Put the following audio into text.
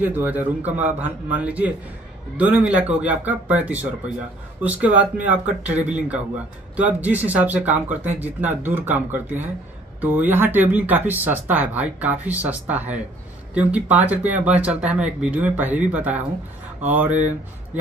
2000 room का मान लीजिए, दोनों मिला के हो गया आपका 3500 रुपया। उसके बाद में आपका ट्रेवलिंग का हुआ, तो आप जिस हिसाब से काम करते हैं, जितना दूर काम करते हैं, तो यहाँ ट्रेवलिंग काफ़ी सस्ता है भाई, काफ़ी सस्ता है, क्योंकि 5 रुपये में बस चलता है। मैं एक वीडियो में पहले भी बताया हूँ। और।